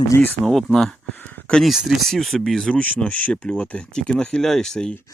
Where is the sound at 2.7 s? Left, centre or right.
Left.